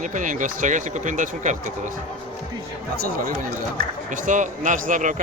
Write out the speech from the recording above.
Nie powinien go ostrzegać, tylko powinien dać mu kartkę teraz. A co zrobił, bo nie widziałem. Wiesz co, nasz zabrał.